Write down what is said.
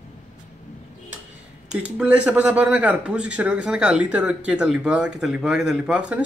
Και εκεί που λες θα πας να πάρω ένα καρπούζι, ξέρω εγώ, και θα είναι καλύτερο και τα λοιπά και τα λοιπά και τα λοιπά. Αυτό είναι.